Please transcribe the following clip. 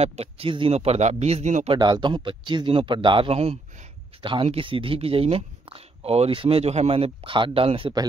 25 दिनों पर, 20 दिनों पर डालता हूँ, 25 दिनों पर डाल रहा हूँ धान की सीधी बिजाई में। और इसमें जो है मैंने खाद डालने से पहले।